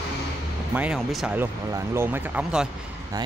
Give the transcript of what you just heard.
Máy nó không biết xài luôn, là luôn mấy cái ống thôi. Đấy.